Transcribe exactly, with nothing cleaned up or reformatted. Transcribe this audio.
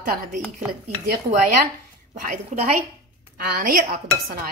Hadday ii kala ii deeqi waayaan, waxaa idinku dhahay caano yar aa ku darsanaya.